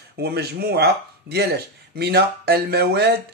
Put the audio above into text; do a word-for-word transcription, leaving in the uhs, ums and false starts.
هو مجموعة ديال من المواد.